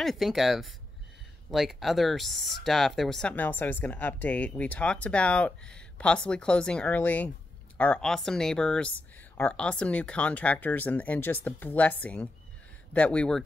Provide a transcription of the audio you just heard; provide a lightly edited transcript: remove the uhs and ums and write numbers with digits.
To think of like other stuff. There was something else I was going to update. We talked about possibly closing early, our awesome neighbors, our awesome new contractors, and just the blessing that we were.